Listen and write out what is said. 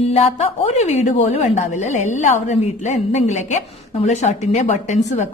ഇല്ലാത്ത ഒരു വീട് പോലും ഉണ്ടാവില്ല അല്ലെ? എല്ലാവരുടെയും വീട്ടിൽ എന്തെങ്കിലുമൊക്കെ നമ്മൾ ഷർട്ടിന്റെ ബട്ടൺസ് വെക്കും.